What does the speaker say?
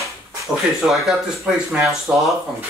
Okay, so I got this place masked off. I'm